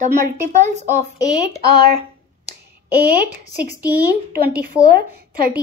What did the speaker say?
The multiples of 8 are 8, 16, 24, 32.